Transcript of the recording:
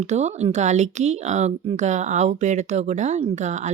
ఇంకా అలికి ఇంకా ఆవు పేడతో కూడా ఇంకా.